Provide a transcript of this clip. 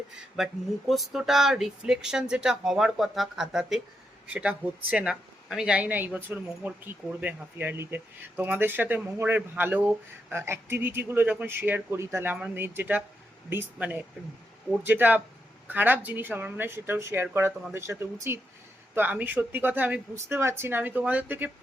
But মুখস্থটা reflection যেটা হওয়ার কথা খাতাতে, সেটা হচ্ছে না। আমি জানি না এই বছর মোহর কি করবে হাফ ইয়ারলিতে। তোমাদের সাথে মোহরের ভালো অ্যাক্টিভিটিগুলো যখন শেয়ার করি, তাহলে আমার মেয়ের যেটা মানে ওর যেটা খারাপ জিনিস আমার মনে হয় সেটাও শেয়ার করা তোমাদের সাথে উচিত। তো আমি সত্যি কথা আমি বুঝতে পারছি না, আমি তোমাদের থেকে।